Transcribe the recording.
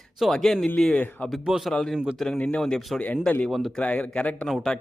So again ಇಲ್ಲಿ big boss already ನಿಮ್ಗೆ ಗೊತ್ತಿರೋ, ನಿನ್ನೆ ಒಂದು ಎಪಿಸೋಡ್ ಎಂಡಲ್ಲಿ ಒಂದು ಕ್ಯಾರೆಕ್ಟರ್ನ.